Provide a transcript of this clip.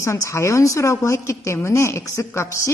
우선 자연수라고 했기 때문에 x값이